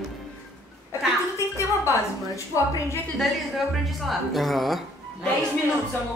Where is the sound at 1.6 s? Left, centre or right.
Left.